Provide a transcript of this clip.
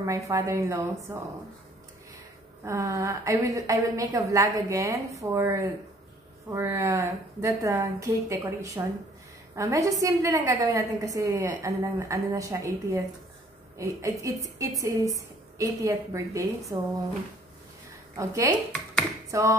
My father-in-law. So I will make a vlog again for that cake decoration. Medyo simple lang gagawin natin kasi ano na siya, 80th. It's his 80th birthday. So okay. So